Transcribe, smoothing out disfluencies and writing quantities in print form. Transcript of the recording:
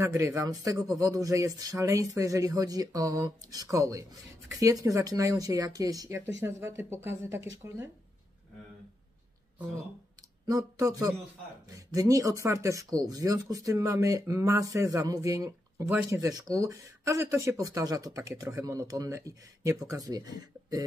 Nagrywam z tego powodu, że jest szaleństwo, jeżeli chodzi o szkoły. W kwietniu zaczynają się jakieś, jak to się nazywa, te pokazy takie szkolne? Co? No to co? Dni otwarte. Dni otwarte szkół. W związku z tym mamy masę zamówień właśnie ze szkół, a że to się powtarza, to takie trochę monotonne i nie pokazuję.